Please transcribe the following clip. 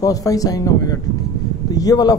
Cos phi sine omega t। तो ये वाला।